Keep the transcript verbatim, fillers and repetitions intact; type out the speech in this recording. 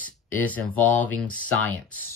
Is involving science.